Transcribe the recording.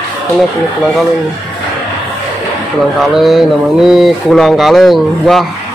Enak ini kolang kaling. Kolang kaling, nama ini kolang kaling. Wah.